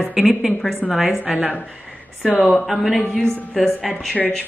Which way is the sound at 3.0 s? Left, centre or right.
Centre.